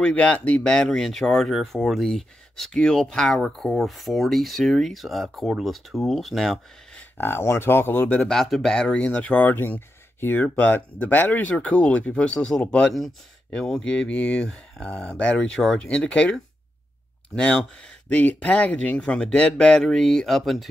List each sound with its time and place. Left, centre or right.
0.0 s speech: centre
7.0 s speech: left
8.3 s speech: centre
17.4 s speech: centre